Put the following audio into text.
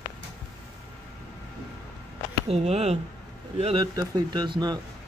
Oh wow. Yeah, that definitely does not